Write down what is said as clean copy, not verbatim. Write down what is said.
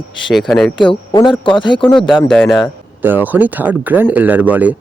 সেখানের কেউ ওনার কথায় কোনো দাম দেয় না। তখনই থার্ড গ্র্যান্ড এল্ডার বলে,